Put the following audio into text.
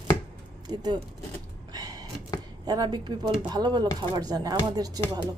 কিন্তু Arabic people ভালো ভালো খাবার জানে, আমাদের চেয়ে ভালো।